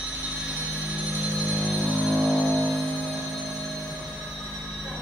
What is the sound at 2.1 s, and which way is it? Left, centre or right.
Music, centre.